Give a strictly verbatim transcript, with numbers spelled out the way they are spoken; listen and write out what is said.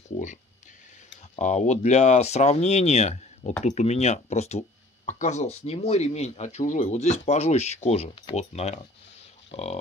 Кожа. А вот для сравнения, вот тут у меня просто оказался не мой ремень, а чужой. Вот здесь пожестче кожа. Вот на